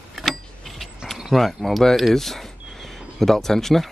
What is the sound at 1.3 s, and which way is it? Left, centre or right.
Speech, centre.